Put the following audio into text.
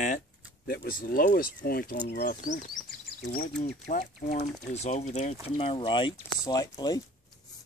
That was the lowest point on Ruffner. The wooden platform is over there to my right slightly.